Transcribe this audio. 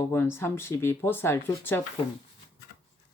5번 32 보살 주처품.